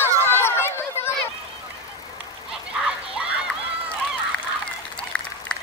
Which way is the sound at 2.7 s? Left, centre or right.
Centre.